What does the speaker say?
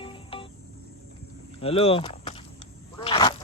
Hello.